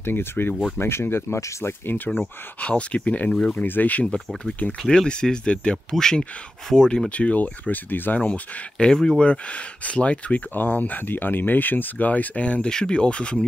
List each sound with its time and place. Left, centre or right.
0.0 s speech: left
2.1 s speech: centre
3.6 s speech: left
8.2 s speech: centre
10.5 s speech: left